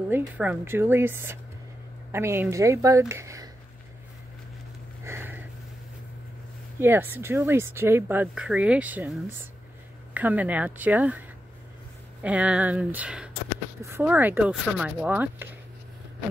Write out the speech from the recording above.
Julie from Julie's, I mean Jbug. Yes, Julie's JBug Creations coming at you. And before I go for my walk, I'm